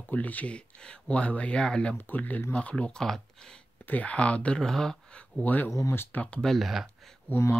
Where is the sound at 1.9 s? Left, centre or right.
Left.